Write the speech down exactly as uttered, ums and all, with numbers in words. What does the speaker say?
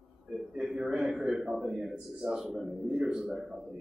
If, if you're in a creative company and it's successful, then the leaders of that company